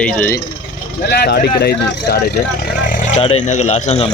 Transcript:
అవుతుంది. స్టార్ట్ ఇక్కడ అయింది. స్టార్ట్ అయితే స్టార్ట్ అయిందాక లాస్ట్.